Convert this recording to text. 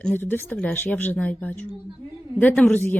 Не туди вставляєш, я вже навіть бачу. Де там роз'єм?